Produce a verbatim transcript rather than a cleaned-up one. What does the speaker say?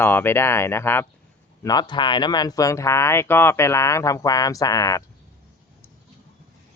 ต่อไปได้นะครับ น็อตถ่ายน้ำมันเฟืองท้ายก็ไปล้างทำความสะอาด